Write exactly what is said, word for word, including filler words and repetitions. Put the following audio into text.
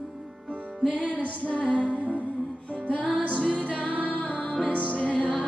Meelest lähe ta südamesse.